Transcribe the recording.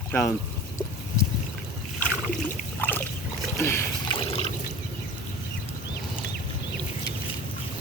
Shaon.